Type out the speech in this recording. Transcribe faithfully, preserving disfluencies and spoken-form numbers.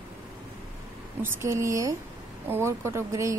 उसके लिए over coat of grey.